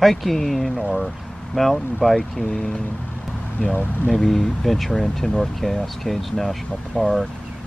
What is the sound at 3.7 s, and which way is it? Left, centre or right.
Speech, left.